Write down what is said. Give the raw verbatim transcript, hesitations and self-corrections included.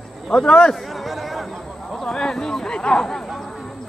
Otra vez. Otra vez en línea, carajo.